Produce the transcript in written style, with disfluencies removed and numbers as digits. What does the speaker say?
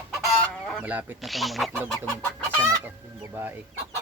Malapit na itong mangitlog itong isa na to, yung babae.